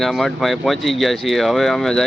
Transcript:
મઠમાં પહોંચી ગયા છીએ. હવે અમે.